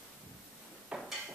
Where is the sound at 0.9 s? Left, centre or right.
Centre.